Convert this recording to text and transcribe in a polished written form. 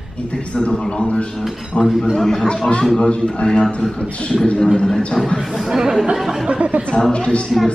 I taki zadowolony, że oni będą jechać 8 godzin, a ja tylko 3 godziny będę leciał. Cały szczęśliwy.